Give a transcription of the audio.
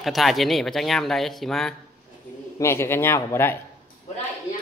กระถ่ายเจนี่ไปจักยามใดสิมา แม่เสื้อกันยาวก็บ่ได้ บ่ได้ ยัง